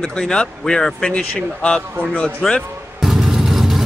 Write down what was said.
To clean up, we are finishing up Formula Drift.